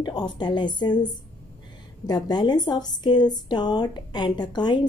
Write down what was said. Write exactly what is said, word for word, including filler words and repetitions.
Of the lessons, the balance of skills taught and the kinds.